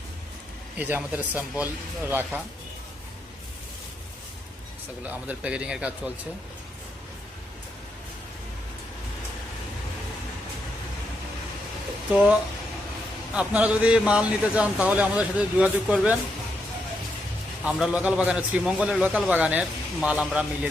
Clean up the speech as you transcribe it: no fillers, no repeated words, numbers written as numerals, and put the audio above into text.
এই যে আমাদের স্যাম্পল রাখা, সেগুলো আমাদের প্যাকেটিংয়ের কাজ চলছে। তো আপনারা যদি মাল নিতে চান তাহলে আমাদের সাথে যোগাযোগ করবেন। আমরা লোকাল বাগানের, শ্রীমঙ্গলের লোকাল বাগানের মাল আমরা মিলিয়ে।